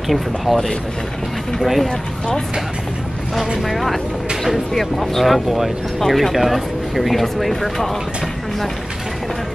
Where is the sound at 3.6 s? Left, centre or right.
Centre.